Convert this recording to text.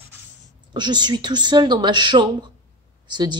Je suis tout seul dans ma chambre, se dit.